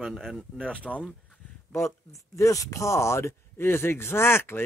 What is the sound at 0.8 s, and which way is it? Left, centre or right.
Speech, left.